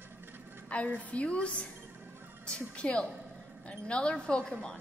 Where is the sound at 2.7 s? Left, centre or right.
Centre.